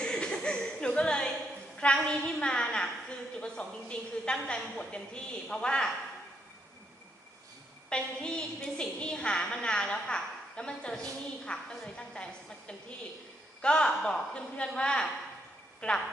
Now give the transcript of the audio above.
หนูก็เลยครั้งนี้ที่มาน่ะ คือจุดประสงค์จริง ๆ คือตั้งใจมาบวชเต็มที่ เพราะว่า เป็นสิ่งที่หามานานแล้วค่ะ แล้วมันเจอที่นี่ค่ะ ก็เลยตั้งใจมาเต็มที่ ก็บอกเพื่อนๆว่ากลับ